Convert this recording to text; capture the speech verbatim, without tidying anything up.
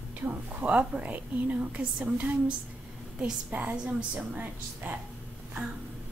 Don't cooperate, you know, because sometimes they spasm so much that um,